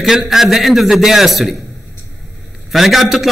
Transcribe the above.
At the end of the diastole. فأنا قاعد بتطلع.